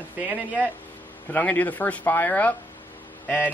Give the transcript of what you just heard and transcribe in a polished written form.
The fan in yet, because I'm gonna do the first fire up, and